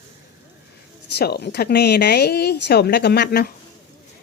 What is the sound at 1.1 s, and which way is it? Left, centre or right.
Speech, left.